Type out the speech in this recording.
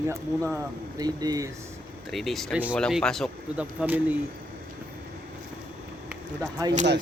Nga muna, 3 days. 3 days kaming walang pasok. To the family. To the highness.